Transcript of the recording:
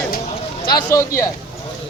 411.